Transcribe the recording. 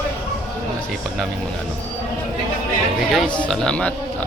Masipag namin mga ano. Okay guys, salamat.